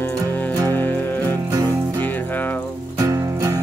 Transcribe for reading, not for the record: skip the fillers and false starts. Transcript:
Crooked house.